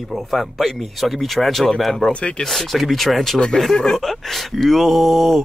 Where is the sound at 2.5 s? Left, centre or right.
Centre.